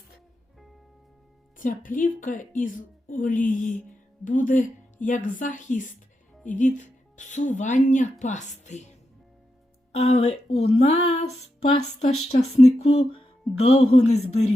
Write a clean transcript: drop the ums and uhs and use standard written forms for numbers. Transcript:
Ця плівка із олії буде як захист від псування пасти. Але у нас паста з часнику довго не зберігається.